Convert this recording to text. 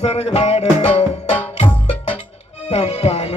ಸರಗಬ್ಯಾಡ ತಂಪಾನ.